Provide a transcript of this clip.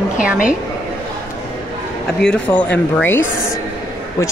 Cami, a beautiful embrace, which